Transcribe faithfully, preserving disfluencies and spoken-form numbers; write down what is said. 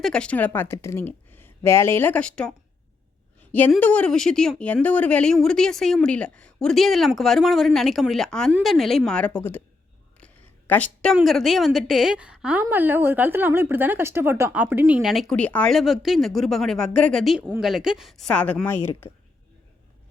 கஷ்டங்களை பார்த்துட்டு இருந்தீங்க. வேலையில் கஷ்டம், எந்த ஒரு விஷயத்தையும் எந்த ஒரு வேலையும் உறுதியாக செய்ய முடியல, உறுதியாக அதில் நமக்கு வருமானம் வரும்னு நினைக்க முடியல. அந்த நிலை மாறப்போகுது. கஷ்டங்கிறதே வந்துட்டு ஆமாம்ல ஒரு காலத்தில் நம்மளும் இப்படி தானே கஷ்டப்பட்டோம் அப்படின்னு நீங்கள் நினைக்கக்கூடிய அளவுக்கு இந்த குரு பகவானுடைய வக்ரகதி உங்களுக்கு சாதகமாக இருக்குது.